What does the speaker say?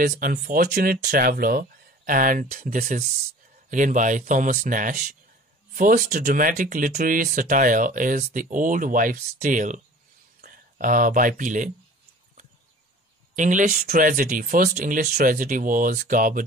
Is Unfortunate Traveller, and this is again by Thomas Nashe. First dramatic literary satire is The Old Wife's Tale by Peele. English tragedy. First English tragedy was Garbett.